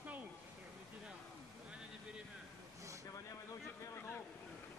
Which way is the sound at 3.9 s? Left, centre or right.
Left.